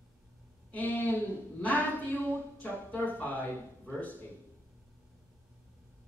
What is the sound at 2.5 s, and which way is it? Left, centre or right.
Speech, left.